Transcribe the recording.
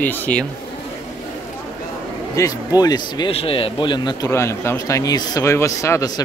Апельсин. Здесь более свежее, более натуральное, потому что они из своего сада.